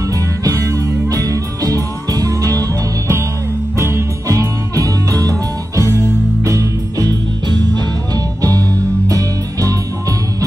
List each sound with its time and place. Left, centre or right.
0.0 s music: right
3.7 s jingle bell: right
4.3 s music: right
6.4 s music: right
7.4 s music: right